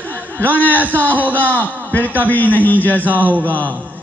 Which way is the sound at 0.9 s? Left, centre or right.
Right.